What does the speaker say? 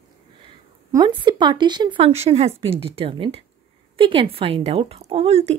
Once the partition function has been determined, we can find out all the